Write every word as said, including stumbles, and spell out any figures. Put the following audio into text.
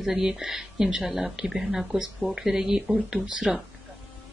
ज़रिए इंशाल्लाह आपकी बहन आपको सपोर्ट करेगी। और दूसरा।